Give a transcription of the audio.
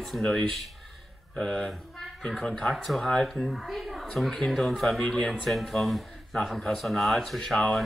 Ist, den Kontakt zu halten zum Kinder- und Familienzentrum, nach dem Personal zu schauen.